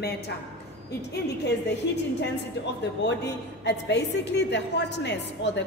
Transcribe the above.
Matter. It indicates the heat intensity of the body. It's basically the hotness or the